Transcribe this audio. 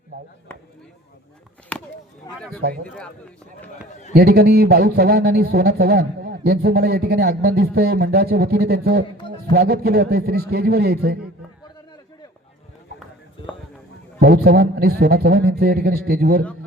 या ठिकाणी बाळू चव्हाण आणि सोना चव्हाण यांचं मला या ठिकाणी आगमन दिसतंय. मंडळाच्या वतीने त्यांचं स्वागत केलं जातंय. त्यांनी स्टेजवर यायचंय. बाळू चव्हाण आणि सोना चव्हाण यांचं या ठिकाणी स्टेजवर.